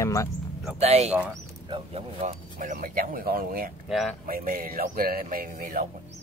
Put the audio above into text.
Em á. Lột đây con á, lột giống như con, mày là mày chống như con luôn nha. Dạ. Mày lột cái mày lột.